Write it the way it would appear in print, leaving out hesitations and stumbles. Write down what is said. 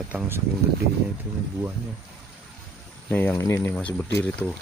Batang saking gedenya itu buahnya. Nih yang ini nih masih berdiri tuh.